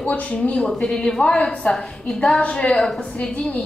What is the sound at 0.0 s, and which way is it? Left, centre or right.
A woman's voice, left.